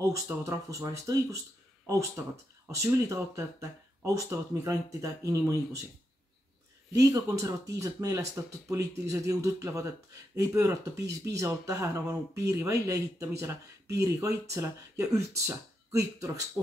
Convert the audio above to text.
Austavad rahvusvahelist õigust, austavad asüülitaotlejate, austavad migrantide inimõigusi. Liiga konservatiivselt meelestatud poliitilised jõud ütlevad, et ei pöörata piisavalt tähelepanu piiri väljaehitamisele, piirikaitsele ja üldse kõik tuleks.